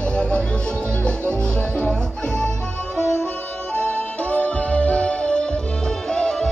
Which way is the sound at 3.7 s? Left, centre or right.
Left.